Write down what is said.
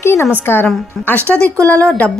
నమస్కారం. అష్టదిక్కులలో డబ్బు.